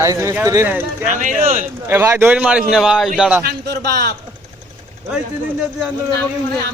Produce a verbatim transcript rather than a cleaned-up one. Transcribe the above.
মিস্ত্রি। এ ভাই, দৌড় মারিস না ভাই, দাঁড়া। তোর বাপ।